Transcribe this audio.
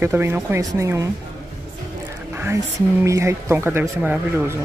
Eu também não conheço nenhum. Ai, esse mirra e tonka deve ser maravilhoso.